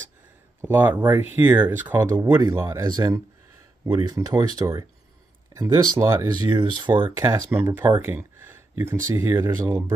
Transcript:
Lot right here is called the Woody lot, as in Woody from Toy Story. And this lot is used for cast member parking. You can see here there's a little